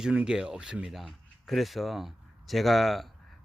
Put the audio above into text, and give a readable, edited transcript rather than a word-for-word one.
주는 게 없습니다. 그래서 제가